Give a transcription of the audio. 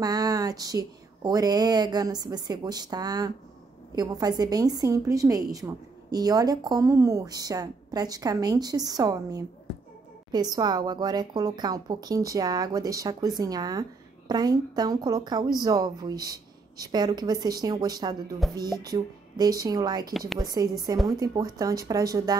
Tomate, orégano, se você gostar. Eu vou fazer bem simples mesmo. E olha como murcha, praticamente some. Pessoal, agora é colocar um pouquinho de água, deixar cozinhar, para então colocar os ovos. Espero que vocês tenham gostado do vídeo. Deixem o like de vocês, isso é muito importante para ajudar.